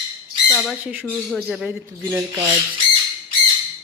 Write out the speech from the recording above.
তো আবার সে শুরু হয়ে যাবে নিত্যদিনের কাজ।